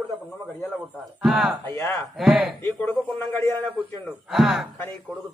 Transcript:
పున్నమ గడియాల పుట్టాలి. అయ్యా ఈ కొడుకు పున్నం గడియాలనే పుట్టిండు, కానీ ఈ కొడుకు.